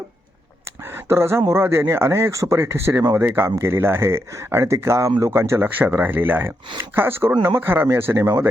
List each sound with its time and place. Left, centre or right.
0.9 s speech: right